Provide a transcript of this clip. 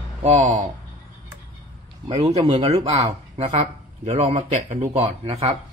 ก็ ไม่รู้จะเหมือนกันหรือเปล่านะครับ เดี๋ยวลองมาแกะกันดูก่อนนะครับ